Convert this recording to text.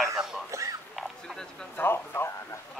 そう。